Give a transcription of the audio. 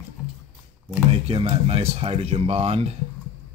We'll make in that nice hydrogen bond.